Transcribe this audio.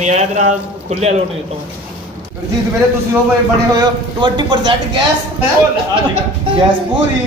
आया तेरा खुले लोट नहीं देता हूँ। गुरजीत मेरे तुसी वो बने हुए हो 20% गैस। गैस पूरी।